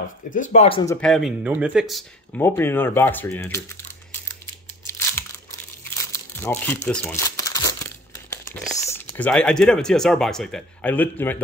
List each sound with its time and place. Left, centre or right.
0.3 s speech: left
1.0 s speech: centre
6.1 s speech: centre